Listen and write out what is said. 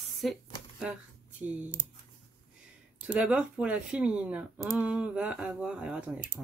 C'est parti. Tout d'abord pour la féminine, on va avoir... Alors attendez, je prends